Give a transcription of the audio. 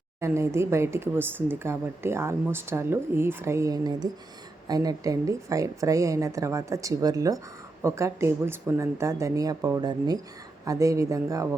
అనేది బయటికి వస్తుంది కాబట్టి ఆల్మోస్ట్ ఆల్ ఈ ఫ్రై అనేది అయినట్టే అండి. ఫ్రై అయిన తర్వాత చివర్లో ఒక టేబుల్ స్పూన్ అంతా ధనియా పౌడర్ని, అదేవిధంగా.